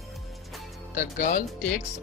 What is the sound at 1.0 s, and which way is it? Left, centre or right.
Speech, left.